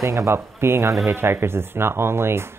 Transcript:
Thing about being on the Hitchhikers is not only